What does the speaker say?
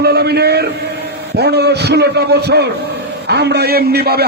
আলামিনের 15-16টা বছর আমরা এমনি ভাবে।